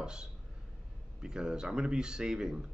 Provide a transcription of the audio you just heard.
Because I'm going to be saving.